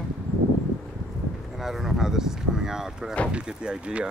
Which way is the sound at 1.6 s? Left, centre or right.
Centre.